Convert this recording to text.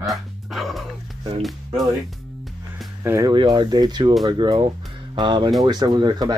And Billy. And here we are, day 2 of our grow. I know we said we are going to come back.